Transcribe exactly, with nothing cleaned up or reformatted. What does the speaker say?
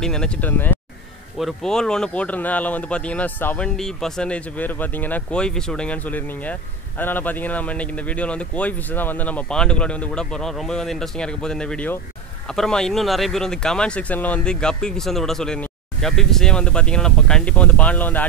அப்படின்னு நினச்சிட்டு இருந்தேன். ஒரு போல் ஒன்று போட்டிருந்தேன். அதில் வந்து பார்த்தீங்கன்னா செவன்ட்டி பர்சன்டேஜ் பேர் பார்த்தீங்கன்னா கோய் ஃபிஷ் விடுங்கன்னு சொல்லியிருந்தீங்க. அதனால் பார்த்தீங்கன்னா நம்ம இன்றைக்கி இந்த வீடியோவில் வந்து கோய் ஃபிஷ் தான் வந்து நம்ம பாண்டுக்குள்ளாடி வந்து விட போகிறோம். ரொம்ப வந்து இன்ட்ரெஸ்டிங்காக இருக்க போகுது இந்த வீடியோ. அப்புறமா இன்னும் நிறைய பேர் வந்து கமெண்ட் செக்ஷனில் வந்து கப்பி ஃபிஷ் வந்து விட சொல்லியிருந்தீங்க. கப்பி ஃபிஷ்ஷே வந்து பார்த்தீங்கன்னா நம்ம கண்டிப்பாக வந்து பாண்டில் வந்து ஆட்